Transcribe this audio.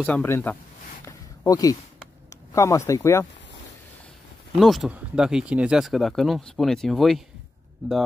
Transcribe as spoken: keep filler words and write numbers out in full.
Amprenta. Ok, cam asta e cu ea. Nu știu dacă e chinezească, dacă nu, spuneți-mi voi. Dar